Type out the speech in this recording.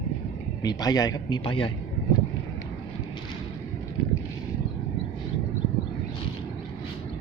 มีปลาใหญ่ครับ มีปลาใหญ่